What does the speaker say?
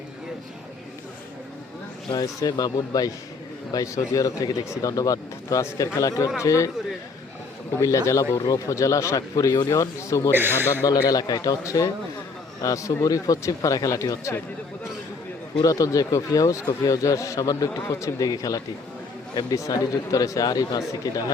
রয়েছে মামুন ভাই, ভাই সৌদি আরব থেকে দেখছি, ধন্যবাদ। তো আজকের খেলাটি হচ্ছে কুমিল্লা জেলা, বরুড়া উপজেলা, শাকপুর ইউনিয়ন, সুমরি হান্নান মাল্লার এলাকা। এটা হচ্ছে সুমরি পশ্চিম পাড়া খেলাটি হচ্ছে। পুরাতন যে coffee house, coffee হাউসের সামান্য একটু পশ্চিম দিকে খেলাটি। এমডি সানি যুক্ত রয়েছে, আরিফ আছে কিনা?